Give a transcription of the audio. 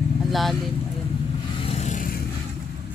Ang lalim. Ayan.